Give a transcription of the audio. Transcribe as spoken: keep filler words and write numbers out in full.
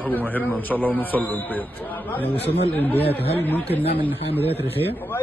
جماهيرنا ان شاء الله ونوصل للاولمبياد. لو وصلنا للاولمبياد هل ممكن نعمل نحقق ميدالية تاريخية؟